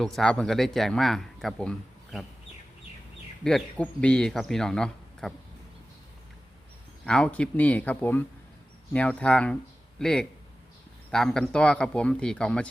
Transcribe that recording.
ลูกสาวเพิ่นก็ได้แจ้งมาครับผมครับ เลือดกรุ๊ปบีครับพี่น้องเนาะครับ เอาคลิปนี้ครับผม แนวทางเลข ตามกันต่อครับผมที่เขามา